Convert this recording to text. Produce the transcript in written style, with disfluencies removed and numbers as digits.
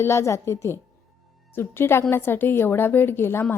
जाते ते. सुट्टी टाकण्यासाठी एवढा वेळ गेला.